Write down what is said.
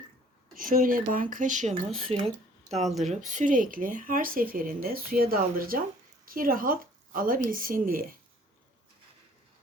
Şöyle ben kaşığımı suya daldırıp sürekli her seferinde suya daldıracağım ki rahat alabilsin diye.